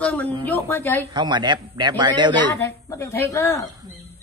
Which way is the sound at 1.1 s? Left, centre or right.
Centre.